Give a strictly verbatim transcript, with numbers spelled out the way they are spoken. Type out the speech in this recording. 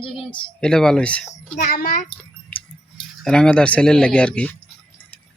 এটা ভালো হয়েছে রাঙাদার ছেলের লাগে আর কি।